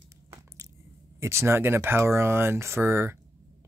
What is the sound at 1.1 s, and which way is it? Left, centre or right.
Speech, right.